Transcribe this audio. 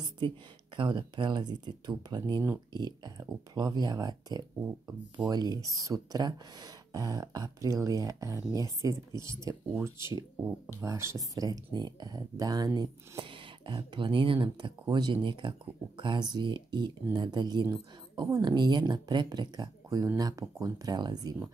Kao da prelazite tu planinu i uplovljavate u bolje sutra. April je mjesec gdje ćete ući u vaše sretne dane. Planina nam također nekako ukazuje i na daljinu. Ovo nam je jedna prepreka koju napokon prelazimo.